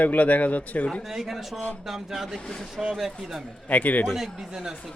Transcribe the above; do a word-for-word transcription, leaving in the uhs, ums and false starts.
এগুলো দেখা যাচ্ছে এগুলি আপনার এইখানে সব দাম যা দেখতেছে সব একই দামে, একই রেটে। অনেক ডিজাইন আছে।